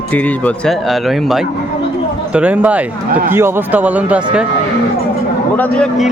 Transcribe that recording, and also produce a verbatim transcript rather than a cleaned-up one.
তিরিশ বলছে আহ, রহিম ভাই। তো রহিম ভাই, তো কি অবস্থা বলেন তো আজকে? ওটা দিয়ে কি।